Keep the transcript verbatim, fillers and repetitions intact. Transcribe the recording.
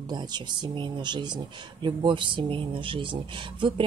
Удача в семейной жизни, любовь в семейной жизни. Вы